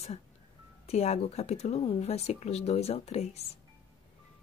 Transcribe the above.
Tiago capítulo 1, versículos 2 ao 3.